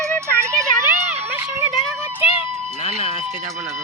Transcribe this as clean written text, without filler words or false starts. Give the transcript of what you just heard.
তুমি পার্কে যাবে আমার সঙ্গে দেখা করতে? না না, আজকে যাবো না।